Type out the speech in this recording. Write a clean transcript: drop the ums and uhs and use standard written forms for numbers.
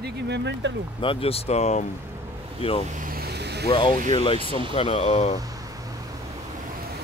Not just, you know, we're out here like some kind of